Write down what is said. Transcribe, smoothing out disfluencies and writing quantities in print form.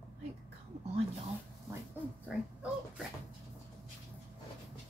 Like, come on, y'all. Like, oh, sorry. Oh, crap.